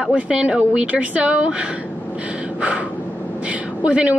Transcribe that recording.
Within a week or so,